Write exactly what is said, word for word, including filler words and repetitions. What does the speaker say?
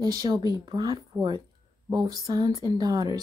That shall be brought forth, both sons and daughters.